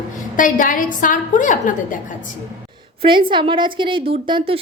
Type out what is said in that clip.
তাই direct serve করে আপনাদের দেখাচ্ছি। ফ্রেন্ডস, আমার আজকের এই দুর্দান্ত